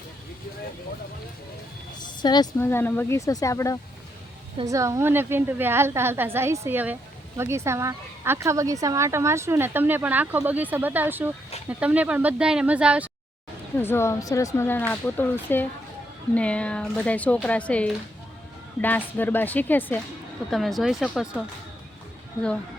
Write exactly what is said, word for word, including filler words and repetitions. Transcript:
સરસ મજાનો બગીચો છે આપણો. તો જો હું ને પિન્ટુ બે હાલતા હાલતા જાય છે હવે બગીચામાં. આખા બગીચામાં આંટો મારશું ને તમને પણ આખો બગીચો બતાવશું ને તમને પણ બધાને મજા આવશે. તો જો આમ સરસ મજાનું આ પૂતળું છે ને બધા છોકરા છે એ ડાન્સ ગરબા શીખે છે, તો તમે જોઈ શકો છો. જો.